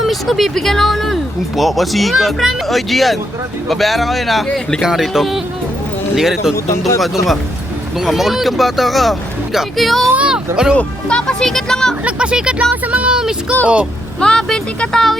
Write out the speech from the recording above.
Miss ko, bibigyan ako nun. Kung papasikat. Oy, Gian. Babayaran ko yun ha. Halika nga rito. Halika rito. Dung ka, dung ka. Dung ka. Makulit kang bata ka. Halika. Kaya nga. Ano? Nagpasikat lang ako sa mga homies ko. Oh. Mga 20 katao.